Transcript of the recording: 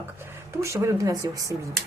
Тому що ви людина з його сім'ї.